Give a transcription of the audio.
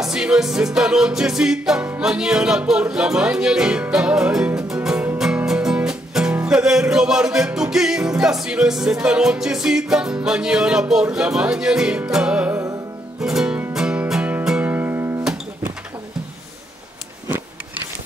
Si no es esta nochecita, mañana por la mañanita. Te de robar de tu quinta, si no es esta nochecita, mañana por la mañanita.